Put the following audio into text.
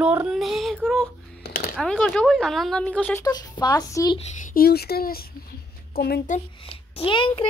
Negro. Amigos, yo voy ganando, amigos. Esto es fácil. Y ustedes comenten quién cree.